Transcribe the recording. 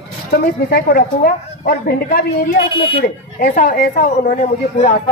तो मैं इस विषय को रखूंगा और भिंड का भी एरिया उसमें जुड़े, ऐसा उन्होंने मुझे पूरा।